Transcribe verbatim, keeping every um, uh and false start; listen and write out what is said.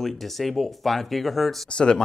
Disable five gigahertz so that my